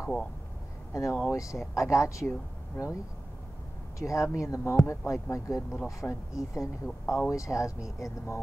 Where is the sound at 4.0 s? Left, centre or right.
Left.